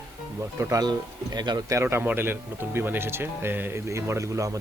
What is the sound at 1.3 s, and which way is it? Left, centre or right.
Speech, right.